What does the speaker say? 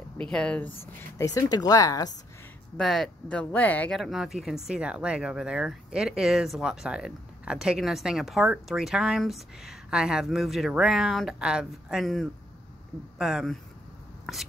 Because they sent the glass, but the leg, I don't know if you can see that leg over there, it is lopsided. I've taken this thing apart 3 times. I have moved it around. I've